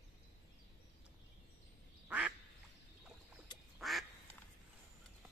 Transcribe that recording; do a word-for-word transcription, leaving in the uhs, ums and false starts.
(no speech)